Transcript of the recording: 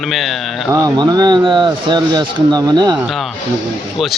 మనమే ఇంకా సేల్ చేసుకుందామని అనుకుంటున్నాం. వచ్చి.